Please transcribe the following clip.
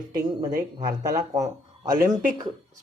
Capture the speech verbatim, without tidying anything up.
लिफ्टिंगमध्ये भारताला कॉ ऑलिम्पिक.